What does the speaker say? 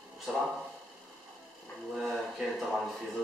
وكان طبعا في ظل.